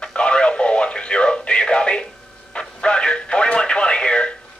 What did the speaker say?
Conrail 4120, do you copy? Roger, 4120 here.